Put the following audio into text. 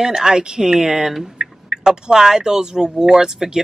I can apply those rewards for gift.